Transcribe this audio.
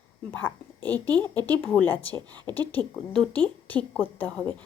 এটি ভুল আছে, এটি ঠিক, দুটি ঠিক করতে হবে।